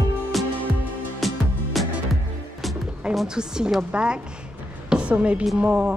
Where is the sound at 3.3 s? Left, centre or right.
Centre.